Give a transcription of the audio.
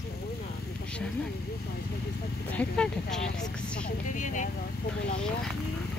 Schau mal. Zeig mal dein schönes Gesicht.